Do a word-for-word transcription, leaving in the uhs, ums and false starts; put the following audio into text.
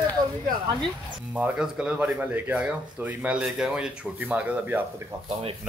हाँ जी। Markers colour वाली मैं लेके आ गया हूँ। तो ये मैं लेके आया हूँ ये छोटी मार्कर्स, अभी आपको दिखाता हूँ एक मिनट।